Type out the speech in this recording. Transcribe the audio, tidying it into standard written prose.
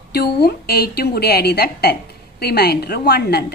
2ഉം 8ഉം കൂടി ആഡ് ചെയ്താൽ 10, റിമൈൻഡർ 1 ഉണ്ട്.